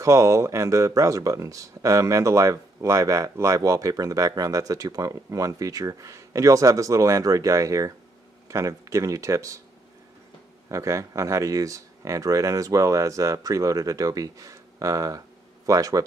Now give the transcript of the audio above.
Call and the browser buttons, and the live wallpaper in the background. That's a 2.1 feature. And you also have this little Android guy here, kind of giving you tips, okay, on how to use Android, and as well as preloaded Adobe Flash website.